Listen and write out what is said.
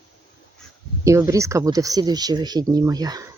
І обрізка буде в слідуючі вихідні моя.